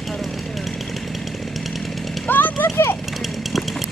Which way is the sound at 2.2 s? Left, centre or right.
Left.